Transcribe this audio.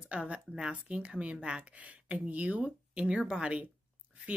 Of masking coming back, and you in your body feel.